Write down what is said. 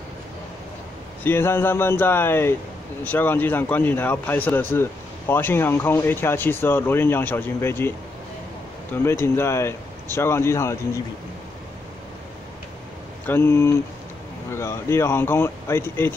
10点33分，在小港机场观景台要拍摄的是华信航空 ATR 72螺旋桨小型飞机，准备停在小港机场的停机坪，跟那个立荣航空 AT。